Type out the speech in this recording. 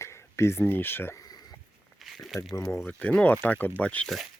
Пізніше, так би мовити. Ну, а так от бачите.